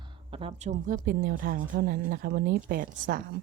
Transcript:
รับชมเพื่อเป็นแนวทางเท่านั้นนะคะ วันนี้ 83